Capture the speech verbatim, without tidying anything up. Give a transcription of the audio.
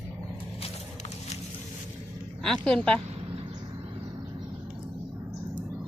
อ่ะขึ้นไป